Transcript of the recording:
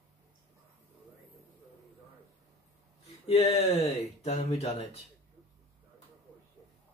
Yay! Done and we done it.